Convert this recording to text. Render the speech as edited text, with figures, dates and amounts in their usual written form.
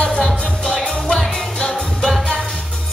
ถ้าจะปล่อยเอาไว้ลำบาก